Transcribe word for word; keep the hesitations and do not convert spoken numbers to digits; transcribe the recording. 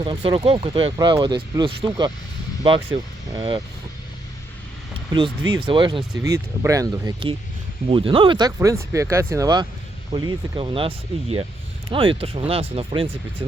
Там сороковка, то, як правило, десь плюс штука баксів, е, плюс дві, в залежності від бренду, який буде. Ну і так, в принципі, яка цінова політика в нас і є. Ну і то, що в нас вона, в принципі, ціна.